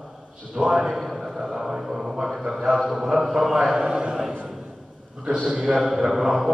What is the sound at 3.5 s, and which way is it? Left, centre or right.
Speech, centre.